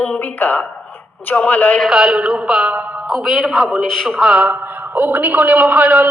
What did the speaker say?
অম্বিকা, যমালয় কাল রূপা, কুবের ভবনে শুভা, অগ্নিকোণে মহানন্দ।